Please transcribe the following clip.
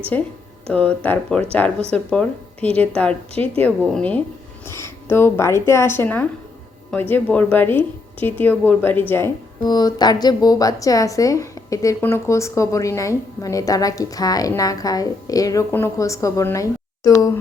তো তারপর 4 বছর পর ফিরে তার তৃতীয় বউ নিয়ে। তো বাড়িতে আসে না, ওই যে বোর বাড়ি, তৃতীয় বোর বাড়ি যায়। তো তার যে বউ বাচ্চা আছে এদের কোনো খোঁজ খবরই নাই, মানে তারা কি খায় না খায় এরও কোনো খোঁজ খবর নাই। তো।